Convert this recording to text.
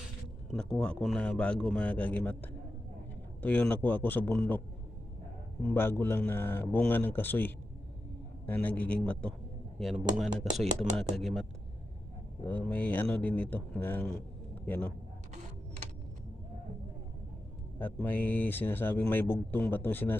Nakuha ko na bago, mga kagimat. Ito yung nakuha ko sa bundok. Yung bago lang na bunga ng kasoy na nagiging bato. Yan, bunga ng kasoy ito, mga kagimat. So, may ano din ito ng yan o. At may sinasabing may bugtong batong.